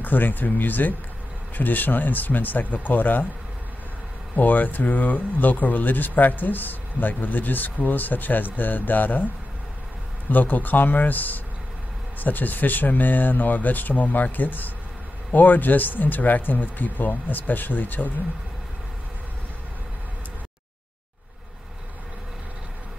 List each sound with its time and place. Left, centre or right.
0.0 s speech: left
4.4 s speech: left
10.3 s speech: left